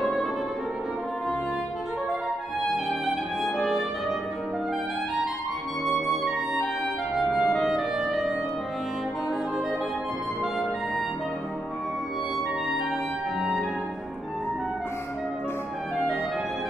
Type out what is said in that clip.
(no speech)